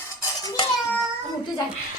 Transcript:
আমি উঠে যাই।